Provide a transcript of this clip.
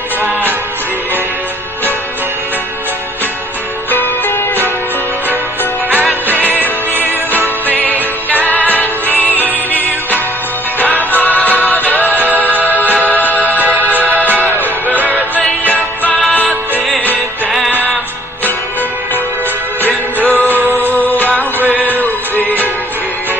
My tears. And if you think I need you, come on over, lay your body down. You know I will be here.